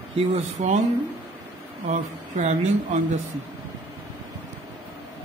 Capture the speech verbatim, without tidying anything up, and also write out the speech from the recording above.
He was fond of traveling on the sea.